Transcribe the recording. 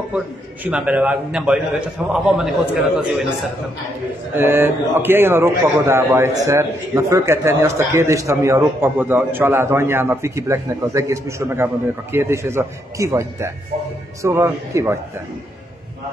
Akkor simán belevágunk, nem baj, tehát ha van benne kockázat, az jó, én azt szeretem. Aki eljön a Rockpagodába egyszer, na föl kell tenni azt a kérdést, ami a Rockpagoda család anyjának, Vicky Blacknek, az egész műsor megállapodónak a kérdés, ez a ki vagy te? Szóval ki vagy te?